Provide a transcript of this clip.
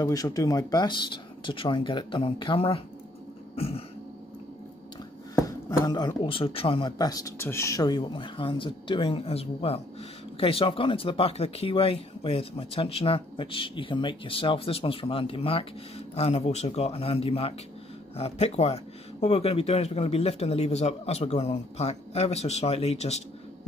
We shall do my best to try and get it done on camera. And I'll also try my best to show you what my hands are doing as well. Okay, so I've gone into the back of the keyway with my tensioner, which you can make yourself. This one's from AndyMac, and I've also got an AndyMac pick wire. What we're going to be doing is we're going to be lifting the levers up as we're going along the pack ever so slightly, just